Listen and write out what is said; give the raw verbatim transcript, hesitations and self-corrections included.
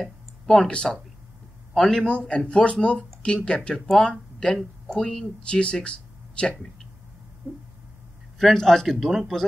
Pawn के साथ भी। Only move and force move, king capture pawn, then queen g six checkmate. Friends, आज के दोनों पजल।